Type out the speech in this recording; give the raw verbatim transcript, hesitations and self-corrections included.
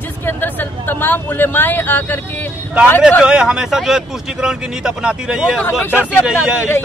जिसके अंदर तमाम उलेमाएं आकर के कांग्रेस जो है हमेशा जो है तुष्टिकरण की नीति अपनाती रही है, डरती रही है।